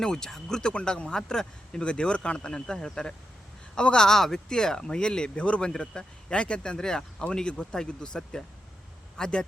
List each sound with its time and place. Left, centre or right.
0.0 s speech: centre